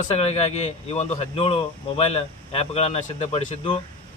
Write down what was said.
ಸಮಸ್ಯೆಗಳಿಗಾಗಿ ಈ ಒಂದು 17 ಮೊಬೈಲ್ ಆ್ಯಪ್ಗಳನ್ನು ಸಿದ್ಧಪಡಿಸಿದ್ದು.